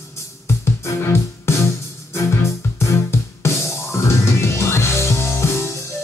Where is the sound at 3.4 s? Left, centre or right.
Left.